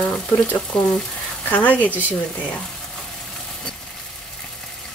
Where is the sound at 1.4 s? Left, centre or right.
Left.